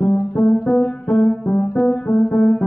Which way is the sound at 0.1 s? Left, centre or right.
Left.